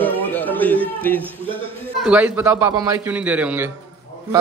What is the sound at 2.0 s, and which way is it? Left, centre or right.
A man's voice, centre.